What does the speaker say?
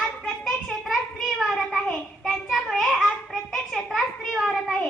आज प्रत्येक क्षेत्रात स्त्री वावरत आहे. त्यांच्यामुळे आज प्रत्येक क्षेत्रात स्त्री वावरत आहे.